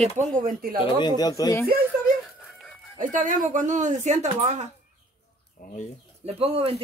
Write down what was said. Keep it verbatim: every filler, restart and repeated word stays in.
Le pongo ventilador. Bien de alto ahí. Sí, ahí está bien. Ahí está bien, porque cuando uno se sienta baja. Oye. Le pongo ventilador.